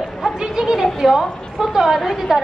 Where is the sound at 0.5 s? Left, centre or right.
Right.